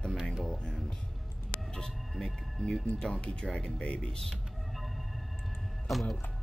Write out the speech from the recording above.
The Mangle and just make mutant donkey dragon babies. I'm out.